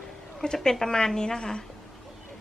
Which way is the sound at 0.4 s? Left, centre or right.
Centre.